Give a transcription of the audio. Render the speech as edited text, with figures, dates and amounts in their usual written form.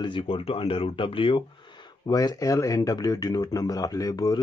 Is equal to under root W, where L and W denote number of laborers.